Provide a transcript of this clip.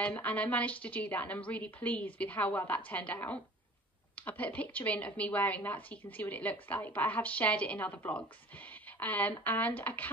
And I managed to do that, and I'm really pleased with how well that turned out. I put a picture in of me wearing that so you can see what it looks like, but I have shared it in other vlogs. And I